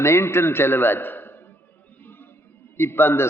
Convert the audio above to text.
Maintenance செலவாச்சு. இப்ப அந்த